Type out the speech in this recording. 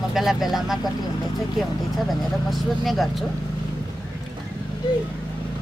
म बेला बेलामा कति हुँदैछ के हुँदैछ भनेर म सोध्ने गर्छु।